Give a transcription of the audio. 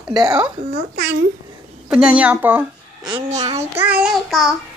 Dek, oh? Bukan. Penyanyi apa? Nyanyi Eko Leko.